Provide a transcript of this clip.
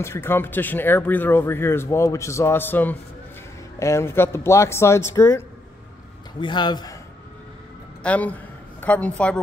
M3 Competition Airbreather over here as well, which is awesome. And we've got the black side skirt. We have M carbon fiber